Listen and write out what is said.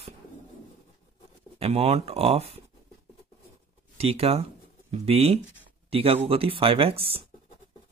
Amount of टिका B, टिकाको कति? 5x।